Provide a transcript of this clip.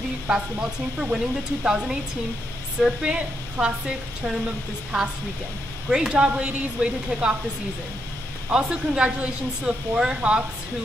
Basketball team for winning the 2018 Serpent Classic Tournament this past weekend. Great job, ladies. Way to kick off the season. Also, congratulations to the four Hawks who